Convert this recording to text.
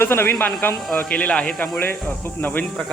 थोडंसं नवीन बांधकाम केलेलं आहे, त्यामुळे खूप नवीन प्रकार.